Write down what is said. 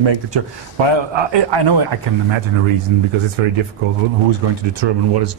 Make the choice. Well, I know I can imagine a reason, because it's very difficult. Who is going to determine what is